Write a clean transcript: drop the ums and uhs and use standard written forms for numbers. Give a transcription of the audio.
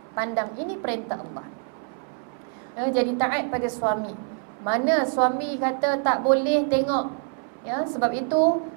Pandang, ini perintah Allah. Ya, jadi taat pada suami. Mana suami kata tak boleh tengok. Ya, sebab itu.